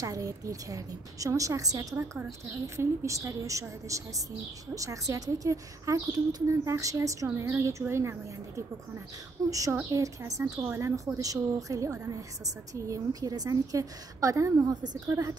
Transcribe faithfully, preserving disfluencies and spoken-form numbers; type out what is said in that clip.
شرایط گیر کردیم. شما شخصیت ها و کاراکترهای خیلی بیشتری رو شاهدش هستین، شخصیت هایی که هر کدوم می‌تونن بخشی از جامعه را یه جورایی نمایندگی بکنن. اون شاعر که اصلا تو عالم خودش و خیلی آدم احساساتیه، اون پیرزنی که آدم محافظه‌کار و حتی.